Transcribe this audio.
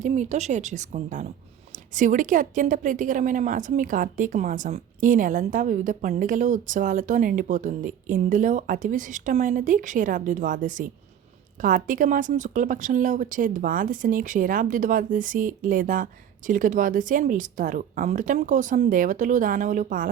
మీతో షేర్ చేసుకుంటాను. శివుడికి అత్యంత ప్రీతికరమైన మాసం ఈ కార్తీక మాసం. ఈ నెలంతా వివిధ పండుగలు, ఉత్సవాలతో నిండిపోతుంది. ఇందులో అతి విశిష్టమైనది క్షీరాబ్ది ద్వాదశి. కార్తీక మాసం శుక్లపక్షంలో వచ్చే ద్వాదశిని క్షీరాబ్ది ద్వాదశి లేదా చిలుక ద్వాదశి అని పిలుస్తారు. అమృతం కోసం దేవతలు, దానవులు పాల